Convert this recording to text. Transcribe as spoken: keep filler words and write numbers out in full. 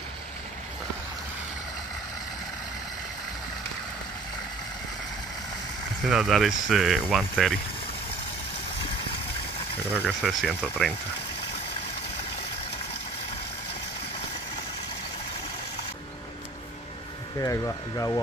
I think that that is uh, one thirty. Yo creo que ese es ciento treinta. Okay, I got, I got one.